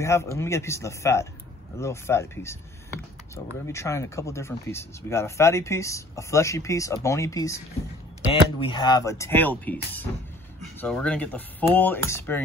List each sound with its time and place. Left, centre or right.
0.0 s speech: centre
3.6 s speech: centre